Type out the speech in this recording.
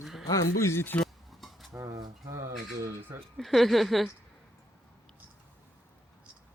아, 안 보이지, 뒤로. 하나, 둘, 셋.